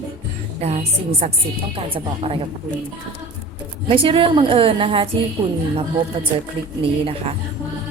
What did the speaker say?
นะคะสิ่งศักดิ์สิทธิ์ต้องการจะบอกอะไรกับคุณ ไม่ใช่เรื่องบังเอิญนะคะ ที่คุณมาพบมาเจอคลิปนี้นะคะ